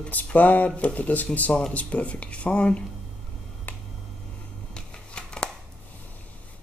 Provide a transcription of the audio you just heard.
It's bad, but the disc inside is perfectly fine.